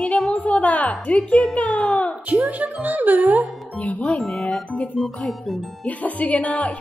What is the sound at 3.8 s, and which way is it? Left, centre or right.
Music, left.